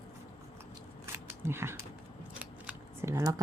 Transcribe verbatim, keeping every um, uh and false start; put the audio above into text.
นี่ค่ะ เสร็จแล้วเราก็